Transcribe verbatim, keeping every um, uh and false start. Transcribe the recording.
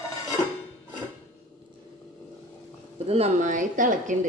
ഇത് നന്നായി തിളക്കുന്നുണ്ട്.